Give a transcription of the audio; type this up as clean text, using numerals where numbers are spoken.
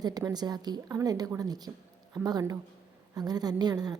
തെറ്റ് മനസ്സിലാക്കി അവൾ എന്റെ കൂടെ നിൽക്കും. അമ്മ കണ്ടോ, അങ്ങനെ തന്നെയാണ്.